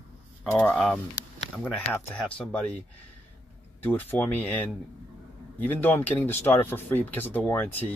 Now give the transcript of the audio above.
Or I'm gonna have to have somebody do it for me. And even though I'm getting the starter for free because of the warranty,